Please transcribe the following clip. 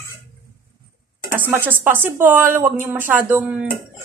As much as possible, huwag niyo masyadong